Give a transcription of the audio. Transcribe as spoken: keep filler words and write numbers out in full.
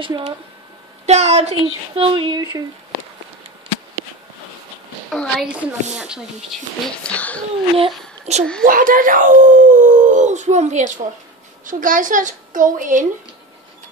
It's not. Dad, he's filming YouTube. Oh, I isn't on the actual YouTube bit. Yeah. So what are those? We're on P S four. So guys, let's go in.